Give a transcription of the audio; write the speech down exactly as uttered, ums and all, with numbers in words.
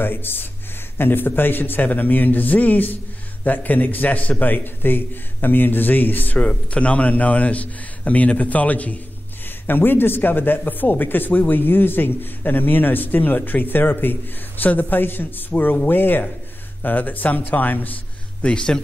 And if the patients have an immune disease, that can exacerbate the immune disease through a phenomenon known as immunopathology. And we had discovered that before because we were using an immunostimulatory therapy, so the patients were aware uh, that sometimes the symptoms